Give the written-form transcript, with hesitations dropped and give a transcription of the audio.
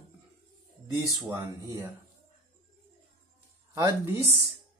This one here. Add this.